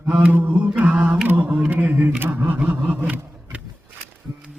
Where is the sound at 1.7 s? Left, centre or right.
Right.